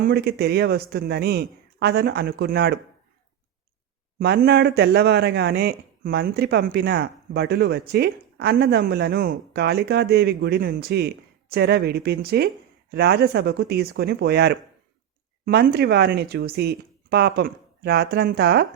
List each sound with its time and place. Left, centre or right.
0.0 s speech: right
4.2 s speech: right